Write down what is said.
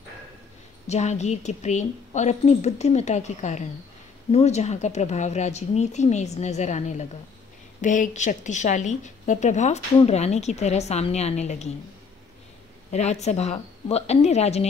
जहांगीर के प्रेम और अपनी बुद्धिमत्ता के कारण नूरजहां का प्रभाव राजनीति में नजर आने लगा। वह एक शक्तिशाली व प्रभावपूर्ण रानी की तरह सामने आने लगी। राज्यसभा व अन्य राजनयिक।